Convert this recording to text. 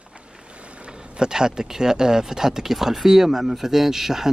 فتحات تكييف خلفية مع منفذين شحن.